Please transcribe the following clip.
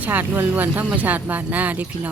ชาติล้วนๆธรรมชาติบ้านนาเด้พี่น้อง